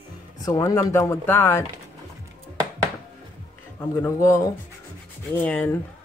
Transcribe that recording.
So when I'm done with that, I'm gonna go and